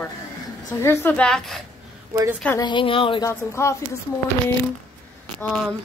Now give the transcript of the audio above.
So here's the back where I just kind of hang out. I got some coffee this morning.